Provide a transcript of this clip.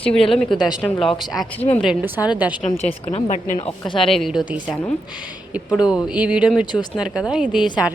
ఈ వీడియోలో మీకు దర్శనం వ్లాగ్స్. యాక్చువల్లీ మేము 2 సార్లు దర్శనం చేసుకున్నాం, బట్ నేను ఒక్కసారే వీడియో తీశాను. ఇప్పుడు ఈ వీడియో మీరు చూస్తున్నారు కదా, ఇది సాటర్డే.